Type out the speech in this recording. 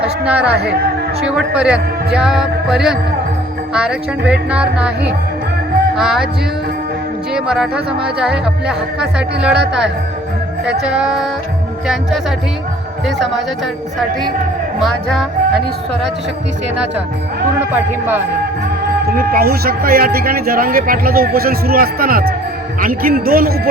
असणार आहे शेवटपर्यंत, ज्यापर्यंत आरक्षण भेटणार नाही. आज जे मराठा समाज आहे आपल्या हक्कासाठी लढत आहे, त्यांच्यासाठी, ते समाजाच्यासाठी माझ्या आणि स्वराज्य शक्ती सेनाचा पूर्ण पाठिंबा आहे. तुम्ही पाहू शकता, या ठिकाणी जरांगे पाटलाचं उपोषण सुरू असतानाच आणखीन दोन.